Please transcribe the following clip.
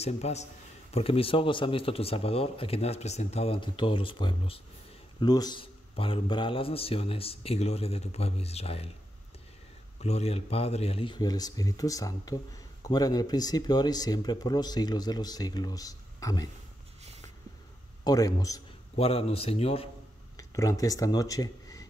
En paz, porque mis ojos han visto a tu Salvador, a quien has presentado ante todos los pueblos, luz para alumbrar a las naciones y gloria de tu pueblo Israel. Gloria al Padre, al Hijo y al Espíritu Santo, como era en el principio, ahora y siempre, por los siglos de los siglos. Amén. Oremos. Guárdanos, Señor, durante esta noche.